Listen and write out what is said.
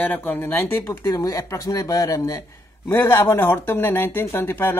Ko 1950 lo mui approximately barem ne. Mega abone hortum ne 1925 lo.